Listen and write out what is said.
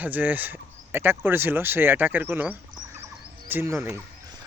যে অ্যাটাক করেছিল সেই অ্যাটাকের কোনো চিহ্ন নেই।